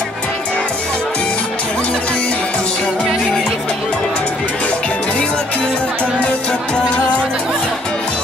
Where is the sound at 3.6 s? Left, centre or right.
Centre.